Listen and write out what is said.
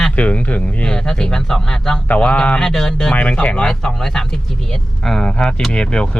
ถึงถึงพี่ เออถ้า4,200อ่ะต้อง แต่ว่า อย่างนั้นอะเดินเดิน ไมล์มันแข็งนะ 230 GPS ถ้า GPS เร็วคือ